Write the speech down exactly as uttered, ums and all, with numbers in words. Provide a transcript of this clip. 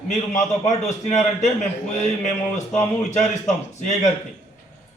మీరు మాతో పాటు వస్తున్నారంటే మేము పోయి మేము వస్తాము, విచారిస్తాం సిఐ గారికి.